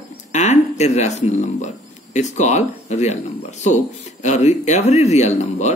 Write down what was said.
and irrational number is called real number. So every real number.